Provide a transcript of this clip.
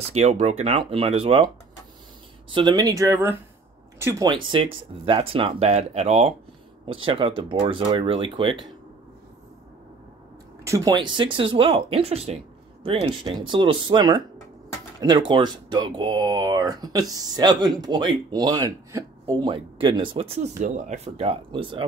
Scale broken out, we might as well. So the Minidriver, 2.6, that's not bad at all. Let's check out the Borzoi really quick. 2.6 as well. Interesting. Very interesting. It's a little slimmer. And then, of course, the Gwar, 7.1. Oh my goodness. What's the Zilla? I forgot.